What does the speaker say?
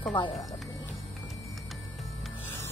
A liar out of me.